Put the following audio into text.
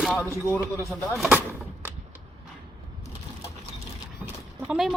Ano siguro to ng 100. Baka may